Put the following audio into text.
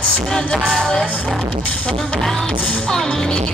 And I will run around on me.